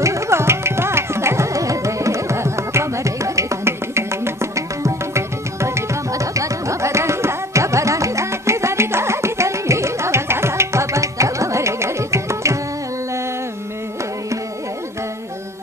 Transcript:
Gopala.